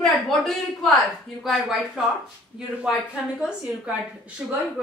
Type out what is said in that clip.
Bread, what do you require? You require white flour, you require chemicals, you require sugar, you